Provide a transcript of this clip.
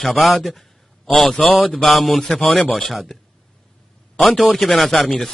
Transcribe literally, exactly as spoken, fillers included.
شود آزاد و منصفانه باشد. آنطور که به نظر می.